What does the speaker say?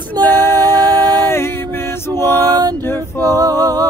Name is wonderful.